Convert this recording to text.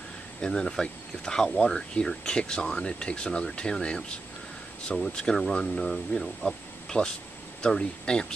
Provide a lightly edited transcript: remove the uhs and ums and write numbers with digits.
And then if the hot water heater kicks on, it takes another 10 amps. So it's going to run, you know, up plus 30 amps.